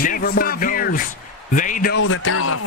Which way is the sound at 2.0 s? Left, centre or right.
Left.